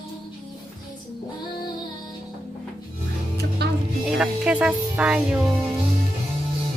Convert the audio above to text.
이렇게 샀어요.